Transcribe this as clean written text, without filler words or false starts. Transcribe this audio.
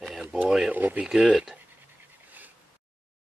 And boy, it will be good.